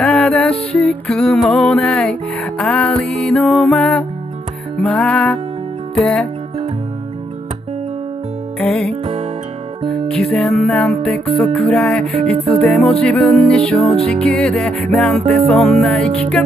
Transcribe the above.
正しくもないありのままで、偽善なんてクソくらい、いつでも自分に正直でなんて、そんな生き方。